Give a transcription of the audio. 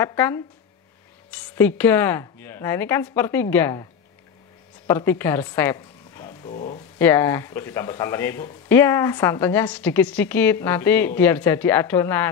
Kan 3. Nah, ini kan sepertiga. Sepertiga resep. Satu. Ya. Terus ditambah santannya, Ibu? Iya, santannya sedikit-sedikit nanti biar jadi adonan.